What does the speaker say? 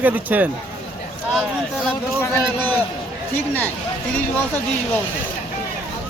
দিচ্ছেন? ঠিক নাই, 30 বছর 20 বছর।